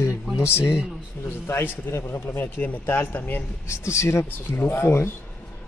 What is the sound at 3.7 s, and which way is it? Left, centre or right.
Speech, left.